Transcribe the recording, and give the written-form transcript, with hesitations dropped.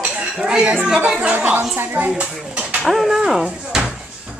Are you guys gonna go for a little bit on Saturday? I don't know.